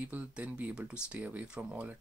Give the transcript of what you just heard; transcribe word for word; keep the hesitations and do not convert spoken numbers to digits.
He will then be able to stay away from all.